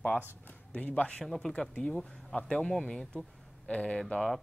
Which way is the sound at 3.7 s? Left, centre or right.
Left.